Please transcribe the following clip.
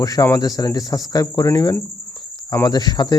অবশ্যই আমাদের চ্যানেলটি সাবস্ক্রাইব করে নেবেন, আমাদের সাথে।